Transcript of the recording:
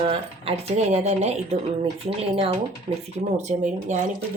അടിച്ച് കഴിഞ്ഞാൽ തന്നെ ഇത് മിക്സിയും ക്ലീൻ ആവും, മിക്സിക്ക് മൂർച്ചയും വരും. ഞാനിപ്പോൾ ഇത്.